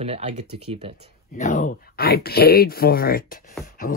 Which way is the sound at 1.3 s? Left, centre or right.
Left.